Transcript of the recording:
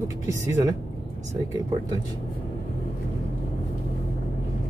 O que precisa, né? Isso aí que é importante.